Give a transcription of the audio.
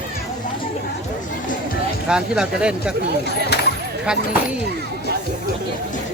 คันที่เราจะเล่นก็คือ คันนี้